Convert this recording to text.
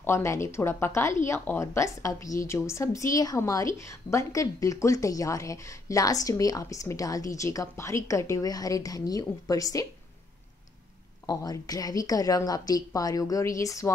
और मैंने थोड़ा पका लिया और बस अब ये जो सब्ज़ी है हमारी बनकर बिल्कुल तैयार है। लास्ट में आप इसमें डाल दीजिएगा बारीक कटे हुए हरे धनिए ऊपर से, और ग्रेवी का रंग आप देख पा रहे होगे और ये स्वाद।